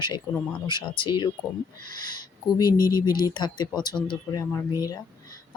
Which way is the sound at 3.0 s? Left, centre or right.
Centre.